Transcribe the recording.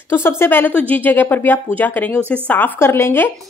तो सबसे पहले तो जिस जगह पर भी आप पूजा करेंगे उसे साफ कर लेंगे।